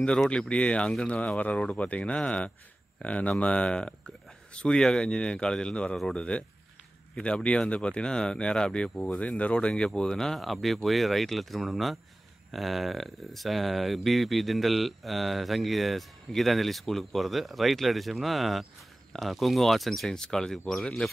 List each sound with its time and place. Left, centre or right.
0.3 s speech: centre